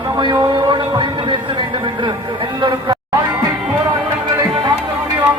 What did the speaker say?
வல்லமையோடு பரிந்து பேச வேண்டும் என்று எல்லோருக்கும் வாழ்க்கை போராட்டங்களை தாங்க முடியாமல்.